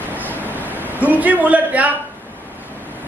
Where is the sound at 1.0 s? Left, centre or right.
Centre.